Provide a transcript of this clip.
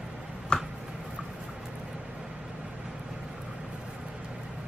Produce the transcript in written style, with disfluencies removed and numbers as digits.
(no speech)